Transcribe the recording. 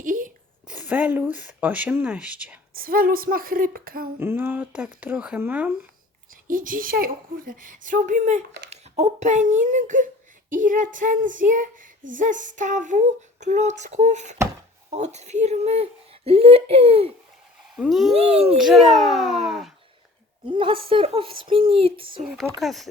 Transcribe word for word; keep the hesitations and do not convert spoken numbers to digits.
I Cwelus osiemnaście. Cwelus ma chrypkę. No, tak trochę mam. I dzisiaj, o kurde, zrobimy opening i recenzję zestawu klocków od firmy L Y Ninja! Master of Spinjitzu. Pokaz.